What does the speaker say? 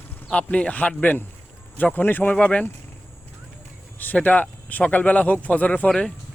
আপনি হাঁটবেন যখনই সময় পাবেন, সেটা সকালবেলা হোক ফজরের পরে।